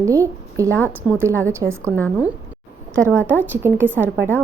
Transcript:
ఇలా స్మూతీ లాగా చేసుకున్నాను. తర్వాత చికెన్కి సరిపడా.